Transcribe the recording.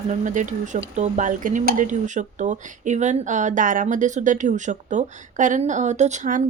मध्ये ठेवू शकतो, बाल्कनीमध्ये ठेवू शकतो, इवन दारामध्ये सुद्धा ठेवू शकतो, कारण तो छान.